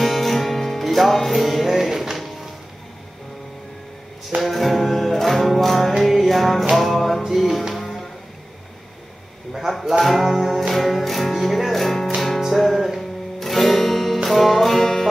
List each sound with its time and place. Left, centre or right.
0.0 s music: centre
4.4 s music: centre
7.2 s speech: centre
7.7 s music: centre
10.0 s speech: centre
12.5 s music: centre